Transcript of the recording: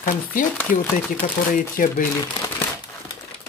Конфетки вот эти, которые те были.